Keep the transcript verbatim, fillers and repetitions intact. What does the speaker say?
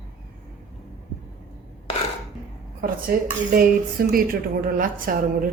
കുറച്ച് ഡേറ്റ്സും ബീട്രൂട്ടും കൂടെയുള്ള അച്ചാറും കൂടി.